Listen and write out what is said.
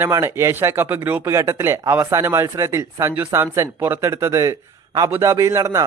Asia cup group ഘട്ടത്തിലെ അവസാന മത്സരത്തിൽ സഞ്ജു സാംസൺ പുറത്തെടുത്തത്. അബുദാബിയിൽ നടന്ന